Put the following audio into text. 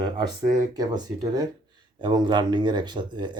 আসছে ক্যাপাসিটরের এবং রানিংয়ের একসাথে।